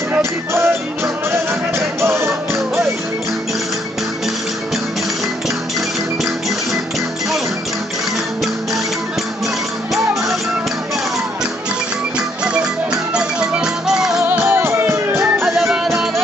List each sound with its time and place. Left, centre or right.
0.2 s music: right
13.1 s music: centre
14.4 s music: right
15.4 s music: centre